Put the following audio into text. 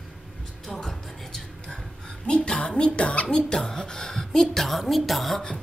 遠かったね、ちょっと。見た見た見た見た見た。